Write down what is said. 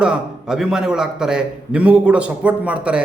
ಅಭಿಮಾನಿಗಳಾಗ್ತಾರೆ, ನಿಮಗೂ ಕೂಡ ಸಪೋರ್ಟ್ ಮಾಡ್ತಾರೆ.